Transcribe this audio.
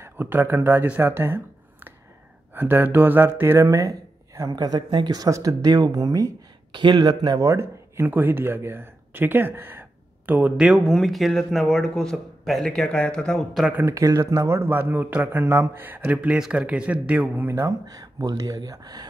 उत्तराखंड राज्य से आते हैं। 2013 में हम कह सकते हैं कि फर्स्ट देवभूमि खेल रत्न अवार्ड इनको ही दिया गया है। ठीक है, तो देवभूमि खेल रत्न अवार्ड को सब पहले क्या कहा जाता था? उत्तराखंड खेल रत्न अवार्ड, बाद में उत्तराखंड नाम रिप्लेस करके इसे देवभूमि नाम बोल दिया गया।